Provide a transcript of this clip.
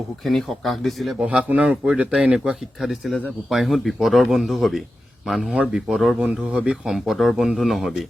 বহুখিনি সকাহ দিছিলে। পঢ়া শুনাৰ উপৰি দেউতাই এনেকুৱা শিক্ষা দিছিলে যে বোপাইহঁত বিপদৰ বন্ধু হবি, মানুহৰ বিপদৰ বন্ধু হবি, সম্পদৰ বন্ধু নহবি।